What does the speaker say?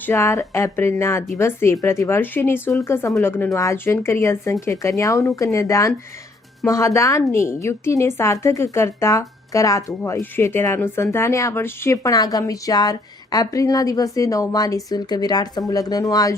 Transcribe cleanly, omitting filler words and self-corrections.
4 એપ્રિલના દિવસે પ્રતિવર્ષે નિઃશુલ્ક સમૂહલગ્નનું આયોજન કરી અસંખ્ય કન્યાઓનું કન્યાદાન મહાદાનની યુક્તિને સાર્થક કરતા કરાતું હોય છે. તેના અનુસંધાને આ વર્ષે પણ આગામી 4 એપ્રિલના દિવસે નવમા નિઃશુલ્ક વિરાટ સમૂહલગ્નનું આયોજન.